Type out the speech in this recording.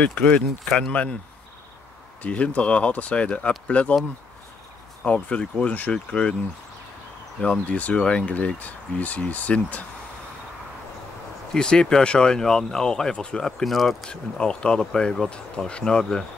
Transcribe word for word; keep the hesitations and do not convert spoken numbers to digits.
Schildkröten kann man die hintere harte Seite abblättern, aber für die großen Schildkröten werden die so reingelegt, wie sie sind. Die Sepiaschalen werden auch einfach so abgenagt und auch da dabei wird der Schnabel.